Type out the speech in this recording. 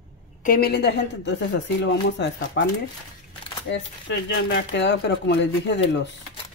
Ok, mi linda gente, entonces así lo vamos a destapar, miren. Este ya me ha quedado, pero como les dije, de los